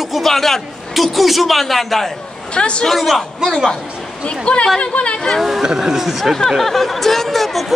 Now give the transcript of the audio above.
Kubandan, tukusu bandandai. 他是。 Malu. 你过来看，过来看。真的不。